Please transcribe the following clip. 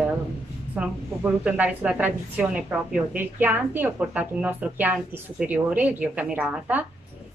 Ho voluto andare sulla tradizione proprio del Chianti, ho portato il nostro Chianti superiore, Rio Camerata.